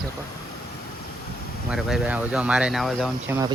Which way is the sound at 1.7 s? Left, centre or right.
Centre.